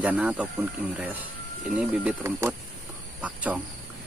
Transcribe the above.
Jana ataupun king grass. Ini bibit rumput pakchong.